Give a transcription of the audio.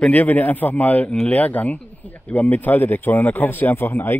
Spendieren wir dir einfach mal einen Lehrgang über Metalldetektoren und dann kaufst du dir einfach einen eigenen.